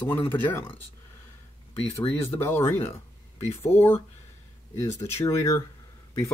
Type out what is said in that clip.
The one in the pajamas. B3 is the ballerina. B4 is the cheerleader. B5